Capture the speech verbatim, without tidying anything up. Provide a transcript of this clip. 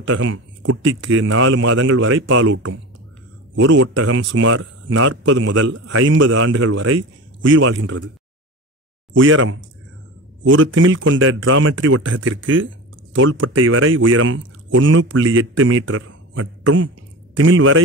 ஒட்டகம் குட்டிக்கு நாலு மாதங்கள் வரை பாலூட்டும். ஒரு ஒட்டகம் சுமார் நாற்பது முதல் ஐம்பது ஆண்டுகள் வரை உயிர் வாழ்கின்றது. உயரம்: ஒரு திமில் கொண்ட டிராமெட்ரி ஒட்டகத்திற்கு தோள்பட்டை வரை உயரம் ஒன்று புள்ளி எட்டு மீட்டர் மற்றும் திமில் வரை.